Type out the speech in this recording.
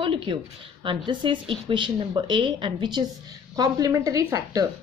Whole cube. And this is equation number A, and which is complementary factor.